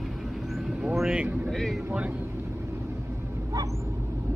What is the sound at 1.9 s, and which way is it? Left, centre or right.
Speech, right.